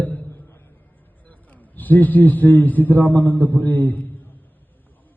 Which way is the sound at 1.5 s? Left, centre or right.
Left.